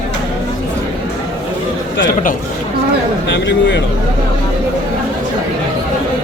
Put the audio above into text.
ഇഷ്ടപ്പെട്ടോ? ഫാമിലി മൂവിയാണോ?